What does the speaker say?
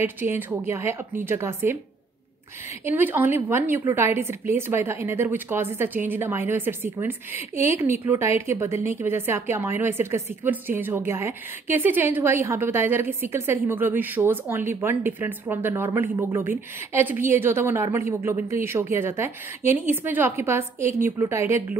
Change हो गया है अपनी जगह से, in which only one nucleotide is replaced by the another which causes the change in amino acid sequence। एक न्यूक्लियोटाइड के बदलने की वजह से आपके अमाइनो एसिड का सीक्वेंस चेंज हो गया है। कैसे चेंज हुआ है यहाँ पे बताया जा रहा है कि sickle cell haemoglobin shows only one difference from the normal haemoglobin। HbA जो होता है वो नॉर्मल हीमोग्लोबिन के लिए शो किया जाता है, यानी इसमें जो आपके पास एक न्यूक्लियोटाइड है।